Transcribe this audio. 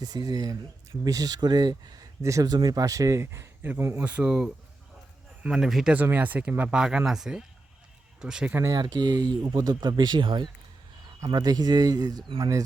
যে বিশেষ করে যেসব জমির পাশে এরকম উঁচু মানে ভিটা জমি আছে কিংবা বাগান আছে, তো সেখানে আর কি এই উপদ্রবটা বেশি হয়। আমরা দেখি যে মানে।